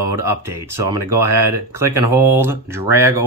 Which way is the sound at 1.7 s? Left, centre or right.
Centre.